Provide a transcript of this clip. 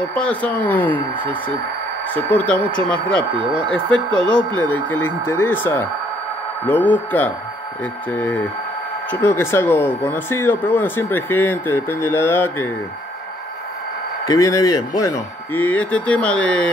Pasan, se corta mucho más rápido. Bueno, efecto Doppler, el que le interesa, lo busca. Yo creo que es algo conocido, pero bueno, siempre hay gente, depende de la edad, que viene bien. Bueno, y este tema de